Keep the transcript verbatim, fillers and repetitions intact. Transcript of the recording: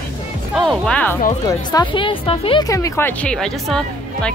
Oh wow. Smells good. Stuff here, stuff here can be quite cheap. I just saw like